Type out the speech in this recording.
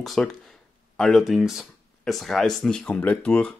Rucksack. Allerdings, es reißt nicht komplett durch.